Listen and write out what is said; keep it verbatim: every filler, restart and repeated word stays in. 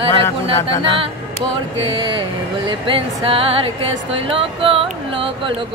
Maracunatana, porque duele pensar que estoy loco, loco, loco.